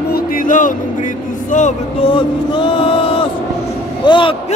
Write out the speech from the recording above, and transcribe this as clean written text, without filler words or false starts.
Multidão num grito sobre todos nós. Oh,